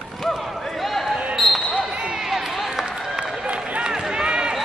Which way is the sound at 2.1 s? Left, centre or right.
Centre.